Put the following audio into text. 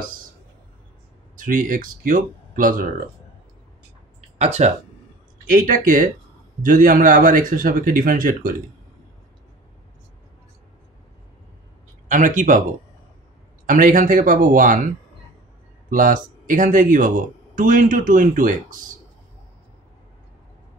3x cube plus। আচ্ছা, এইটাকে যদি আমরা আবার এক্স এর সাপেক্ষে ডিফারেন্সিয়েট করি, আমরা কি পাবো? আমরা এখান থেকে পাবো 1 প্লাস এখান থেকে কি পাবো? 2 into 2 into x।